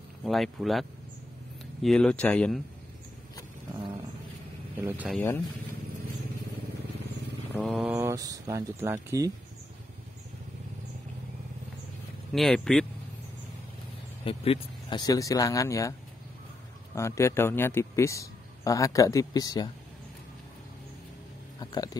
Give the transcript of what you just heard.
Mulai bulat. Yellow Giant. Yellow Giant. Terus lanjut lagi. Ini hybrid. Hybrid hasil silangan ya. Dia daunnya tipis, agak tipis ya. Agak